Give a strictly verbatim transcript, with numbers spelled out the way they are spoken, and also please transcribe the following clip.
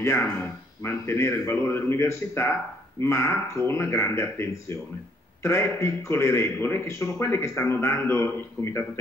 Vogliamo mantenere il valore dell'università, ma con grande attenzione. Tre piccole regole che sono quelle che stanno dando il Comitato